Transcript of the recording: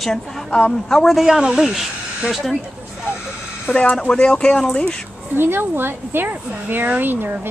How were they on a leash, Kristen? Were they okay on a leash? You know what? They're very nervous.